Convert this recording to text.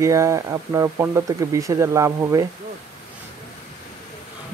আপনার 15 থেকে 20 হাজার লাভ হবে।